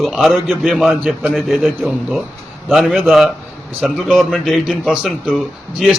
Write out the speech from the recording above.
ఆరోగ్య బీమా అని చెప్పి అనేది ఏదైతే ఉందో దాని మీద central government 18% GST.